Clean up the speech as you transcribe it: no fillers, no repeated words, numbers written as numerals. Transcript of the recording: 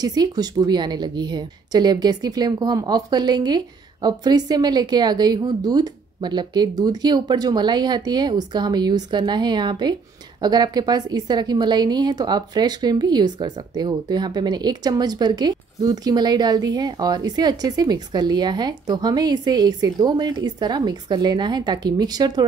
अच्छी सी खुशबू भी आने लगी है। चलिए अब गैस की फ्लेम को हम ऑफ कर लेंगे। अब फ्रिज से मैं लेके आ गई हूँ दूध, मतलब कि दूध के ऊपर जो मलाई आती है उसका हमें यूज़ करना है यहाँ पे। अगर आपके पास इस तरह की मलाई नहीं है तो आप फ्रेश क्रीम भी यूज़ कर सकते हो। तो यहाँ पे मैंने 1 चम्मच भर के दूध की मलाई डाल दी है और इसे अच्छे से मिक्स कर लिया है। तो हमें इसे 1 से 2 मिनट इस तरह मिक्स कर लेना है ताकि मिक्सचर थोड़ा